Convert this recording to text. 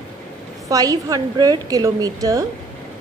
500 kilometer.